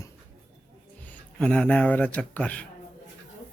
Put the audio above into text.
અને આને આવેલા ચક્કર.